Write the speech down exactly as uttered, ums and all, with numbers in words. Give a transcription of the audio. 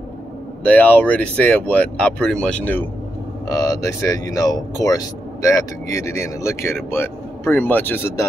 They already said what I pretty much knew. Uh, they said, you know, of course, they have to get it in and look at it, but pretty much it's a done.